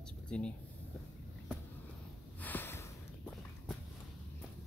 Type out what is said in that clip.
Seperti ini.